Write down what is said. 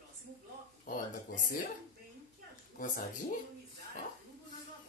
Ó, da coceira. Coçadinha. Ó.